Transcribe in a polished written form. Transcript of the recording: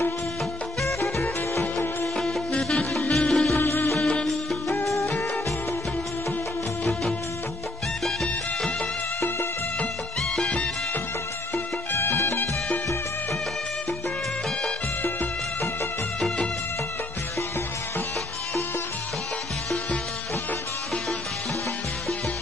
(no speech)